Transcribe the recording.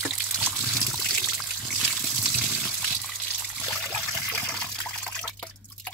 (no speech)